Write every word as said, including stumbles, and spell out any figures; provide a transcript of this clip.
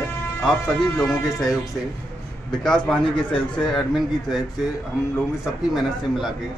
आप सभी लोगों के सहयोग से, विकास वाहिनी के सहयोग से, एडमिन की सहयोग से, हम लोगों की सबकी मेहनत से मिला के।